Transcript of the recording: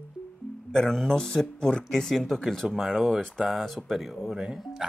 Pero no sé por qué siento que el Sumaru está superior, ¿eh?